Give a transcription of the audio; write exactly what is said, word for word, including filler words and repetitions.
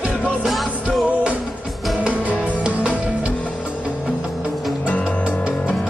Tylko za stół.